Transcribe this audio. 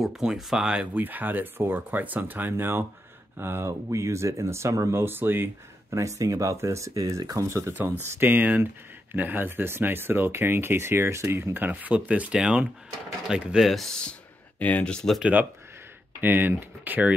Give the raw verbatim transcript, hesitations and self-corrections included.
four point five. We've had it for quite some time now. Uh, we use it in the summer mostly. The nice thing about this is it comes with its own stand, and it has this nice little carrying case here, so you can kind of flip this down like this and just lift it up and carry.